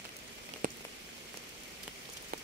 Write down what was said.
(no speech)